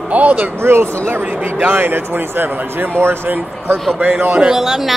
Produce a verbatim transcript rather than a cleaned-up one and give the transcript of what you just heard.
All the real celebrities be dying at twenty-seven, like Jim Morrison, Kurt Cobain, all that. Well, I'm not.